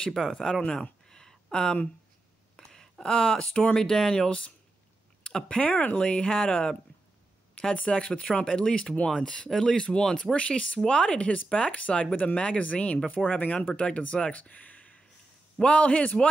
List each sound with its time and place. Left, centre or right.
0.1 s speech: centre
1.0 s a sound: centre
3.1 s speech: left
3.7 s speech: centre
4.3 s speech: left
5.6 s speech: left
5.9 s speech: left; by 9.8 s centre
9.8 s speech: left
13.7 s speech: left